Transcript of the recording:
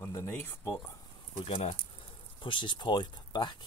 underneath, but we're gonna push this pipe back.